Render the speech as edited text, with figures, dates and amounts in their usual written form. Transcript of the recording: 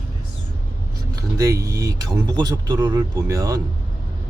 그런데 이 경부고속도로를 보면